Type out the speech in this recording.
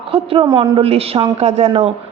নক্ষত্রমণ্ডলীর সংখ্যা যেন।